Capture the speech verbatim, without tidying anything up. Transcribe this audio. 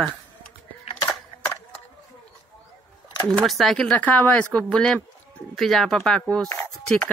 Motorcycle रखा हुआ है, इसको बोले पिज्जा पापा को ठीक।